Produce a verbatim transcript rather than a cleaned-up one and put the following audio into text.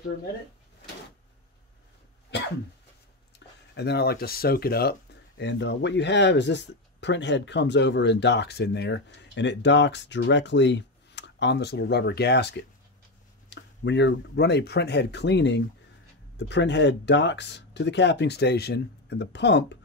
For a minute. And then I like to soak it up. And uh, what you have is this print head comes over and docks in there, and it docks directly on this little rubber gasket. When you run a print head cleaning, the print head docks to the capping station, and the pump